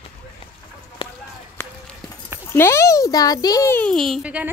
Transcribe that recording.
Nay, Daddy! We're gonna